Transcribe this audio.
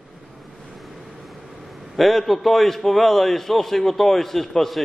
Ето той изповяда Исус и го той се спаси.